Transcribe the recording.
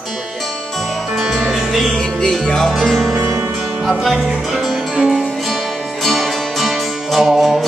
Indeed, y'all. I thank you. All.